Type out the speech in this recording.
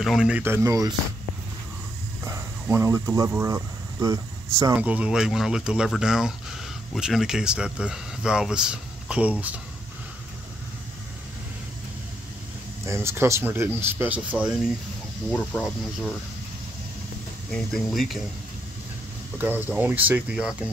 It only made that noise when I lift the lever up. The sound goes away when I lift the lever down, which indicates that the valve is closed. And this customer didn't specify any water problems or anything leaking. But guys, the only safety I can